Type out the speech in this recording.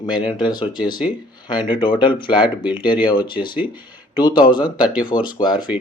Main entrance వచ్చేసి. And total flat built area వచ్చేసి 2034 square feet.